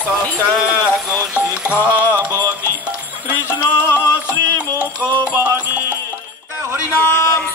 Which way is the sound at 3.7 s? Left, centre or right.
Left.